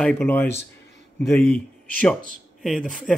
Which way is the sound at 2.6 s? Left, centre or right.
Centre.